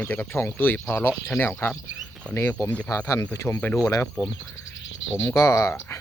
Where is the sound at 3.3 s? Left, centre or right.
Left.